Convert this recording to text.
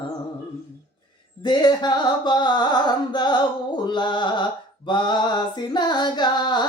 దేహ బాంధవుల బాసినగా.